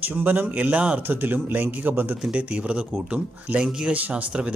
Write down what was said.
ചുംബനം എല്ലാ അർത്ഥത്തിലും ലൈംഗിക ബന്ധത്തിന്റെ തീവ്രത കൂട്ടും. ലൈംഗിക ശാസ്ത്ര.